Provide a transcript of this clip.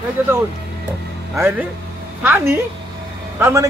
এই যে দেখুন। আরে পানি, তার মানে।